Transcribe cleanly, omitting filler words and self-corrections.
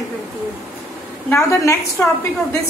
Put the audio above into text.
करती है। Now the next topic of this